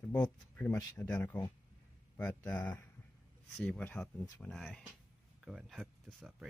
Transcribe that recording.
They're both pretty much identical, but let's see what happens when I go ahead and hook this up right.